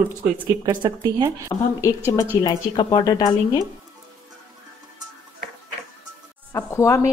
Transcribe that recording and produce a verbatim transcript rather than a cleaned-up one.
Fruits को skip कर सकती हैं। अब हम एक चम्मच इलायची का पाउडर डालेंगे। अब खोआ में।